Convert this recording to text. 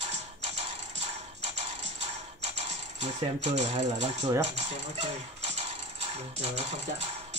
Nó xem chơi hay là đang chơi á? Xem nó chơi. Đang chờ nó xong trận.